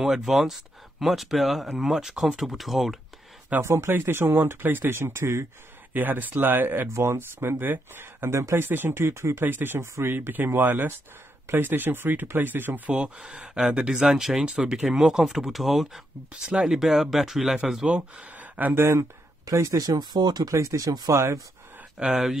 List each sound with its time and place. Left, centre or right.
0.0 s speech: centre
3.6 s speech: right
4.9 s speech: right
5.9 s speech: right
6.9 s speech: right
8.5 s speech: right
9.4 s speech: right
12.9 s speech: centre
16.3 s speech: centre
17.8 s speech: centre
18.8 s speech: right
19.4 s speech: right
21.9 s speech: centre